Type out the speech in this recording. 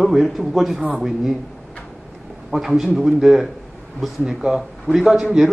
왜 이렇게 우거지 상하고 있니? 당신 누군데 묻습니까? 우리가 지금